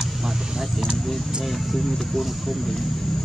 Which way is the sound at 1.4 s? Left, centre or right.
Centre.